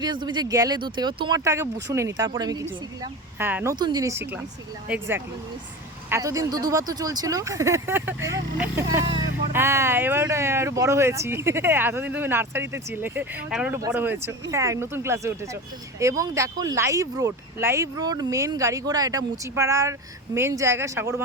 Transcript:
তুমি যে গেলে দূর থেকে, তোমারটা আগে শুনে নি, তারপরে আমি কিছু। শিখলাম। হ্যাঁ, নতুন জিনিস শিখলাম। শিখলাম। এক্স্যাক্টলি। এতদিন দুদুভাতু চলছিল। হ্যাঁ, এবার একটু বড় হয়েছি। এতদিন তুমি নার্সারিতে ছিলে, এখন একটু বড় হয়েছো। হ্যাঁ, নতুন ক্লাসে উঠেছো। এবং দেখো live road, main গাড়ি ঘোড়া, এটা মুচিপাড়ার মেন জায়গা, সাগর।